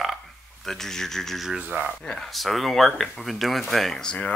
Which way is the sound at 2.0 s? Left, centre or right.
Centre.